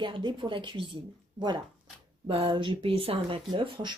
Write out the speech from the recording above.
Garder pour la cuisine. Voilà. Bah, j'ai payé ça à 29, franchement.